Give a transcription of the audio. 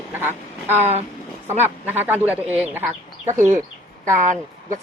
นะคะ สำหรับนะคะการดูแลตัวเองนะคะก็คือการรัก